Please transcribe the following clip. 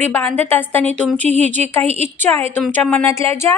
बांधत असताना तुमची ही जी काही इच्छा आहे, तुमच्या मनातल्या ज्या